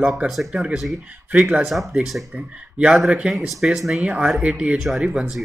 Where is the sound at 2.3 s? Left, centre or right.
Right.